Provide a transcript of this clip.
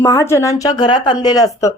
महाजनांच्या घरात आणलेलं असतं.